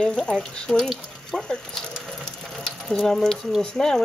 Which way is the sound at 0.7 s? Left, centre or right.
Centre.